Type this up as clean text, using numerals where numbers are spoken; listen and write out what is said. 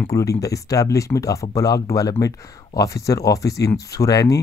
Including the establishment of a block development officer office in Surani.